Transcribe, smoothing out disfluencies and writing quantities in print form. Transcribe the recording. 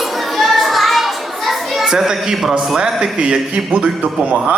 Це такі браслетики, які будуть допомагати.